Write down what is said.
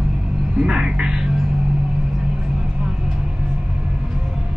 Max.